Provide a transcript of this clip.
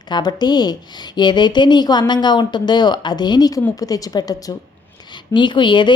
కాబట్టి ఏదైతే నీకు అన్నంగా ఉంటుందో అదే నీకు ముప్పు తెచ్చిపెట్టచ్చు. నీకు ఏదైతే